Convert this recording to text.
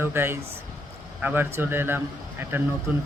Hello guys, আবার চলে এলাম একটা নতুন।